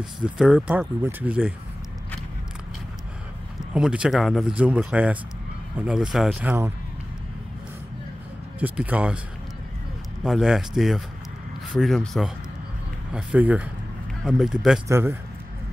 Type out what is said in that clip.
This is the third park we went to today. I went to check out another Zumba class on the other side of town just because my last day of freedom, so I figure I make the best of it.